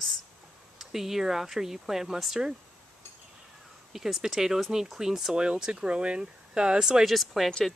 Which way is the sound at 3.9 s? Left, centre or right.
Centre.